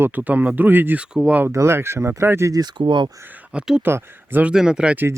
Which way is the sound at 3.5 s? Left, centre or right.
Centre.